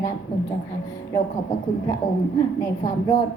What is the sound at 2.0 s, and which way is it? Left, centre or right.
Speech, left.